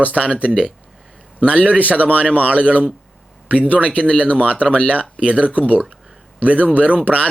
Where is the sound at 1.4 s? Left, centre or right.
Right.